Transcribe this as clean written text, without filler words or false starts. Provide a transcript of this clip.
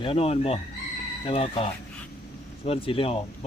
แล้วเนาะแม่นบ่ แต่ว่าก็ส่วนสิแล้ว